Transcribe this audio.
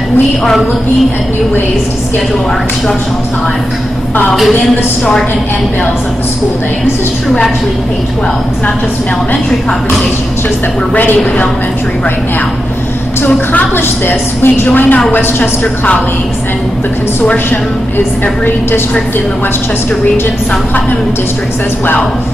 We are looking at new ways to schedule our instructional time within the start and end bells of the school day. And this is true actually in K-12. It's not just an elementary conversation, it's just that we're ready with elementary right now. To accomplish this, we join our Westchester colleagues, and the consortium is every district in the Westchester region, some Putnam districts as well.